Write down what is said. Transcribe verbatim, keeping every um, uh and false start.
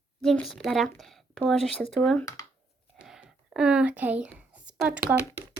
Dzięki, Klara. Położę się tu. Okej, spoczko.